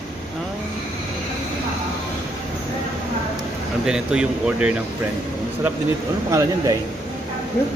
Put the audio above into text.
Ah. And then ito yung order ng friend ko. Masarap din ito. Ano pangalan niyan, Day?